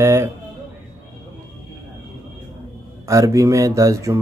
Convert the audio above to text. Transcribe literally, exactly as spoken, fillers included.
अरबी में दस जुमले।